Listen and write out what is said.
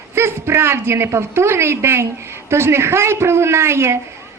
Це справді неповторний день, тож нехай пролунає.